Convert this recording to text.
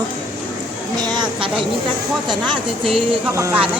แม่ก็ได้ยินแต่โฆษณาซื่อๆเขาประกาศใน